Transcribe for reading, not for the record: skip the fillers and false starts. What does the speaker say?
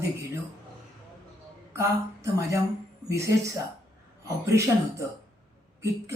गेलो का तर माझ्या मिसेसचा ऑपरेशन होतं.